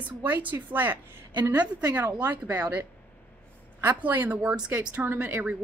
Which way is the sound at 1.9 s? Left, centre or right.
Right.